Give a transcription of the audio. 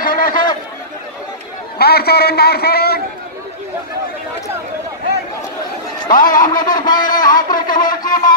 আসেন, মার ছাড়েন, মার ছাড়েন। ভাই, আপনাদের পায়ে হাত রেখে বলছি।